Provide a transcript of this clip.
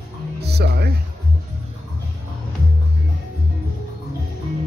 So.